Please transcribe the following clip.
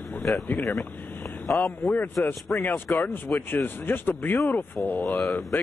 Yeah, you can hear me. We're at Springhouse Gardens, which is just a beautiful big